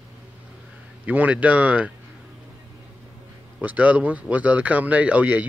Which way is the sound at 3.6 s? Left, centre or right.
Centre.